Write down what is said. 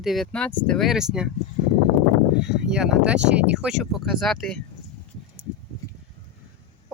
19 вересня. Я на дачі і хочу показати.